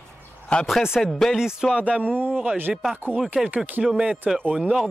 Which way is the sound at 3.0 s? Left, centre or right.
Right.